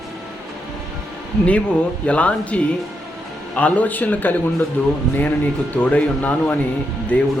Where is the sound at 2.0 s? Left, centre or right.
Centre.